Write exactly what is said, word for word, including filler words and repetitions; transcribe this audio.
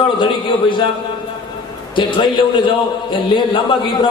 धड़ी कियो भाई साहब ते ट्राई लेने जाओ ए ले लांबा की।